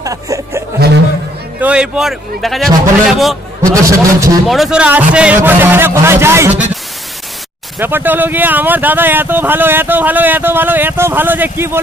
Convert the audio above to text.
তো এরপর দেখা যাক কোথায় যাবো। মনসোরা আসছে, এরপর দেখা যাক কোথায় যাই। ব্যাপারটা হলো গিয়ে আমার দাদা এত ভালো, এত ভালো, এত ভালো, এত ভালো যে কি বলবো।